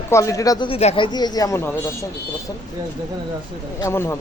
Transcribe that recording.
কোয়ালিটিটা যদি দেখাই দিই, এই যে এমন হবে দর্শক, দেখতে পাচ্ছেন এমন হবে।